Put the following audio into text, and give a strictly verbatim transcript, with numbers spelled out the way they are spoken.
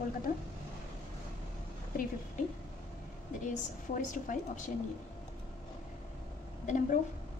Kolkata three fifty, that is four is to five, option A. The number of